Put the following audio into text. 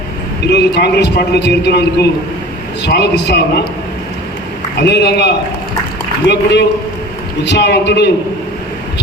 ఈరోజు కాంగ్రెస్ పార్టీలో చేరుతున్నందుకు స్వాగతిస్తా ఉన్నా. అదేవిధంగా యువకుడు, ఉత్సాహవంతుడు.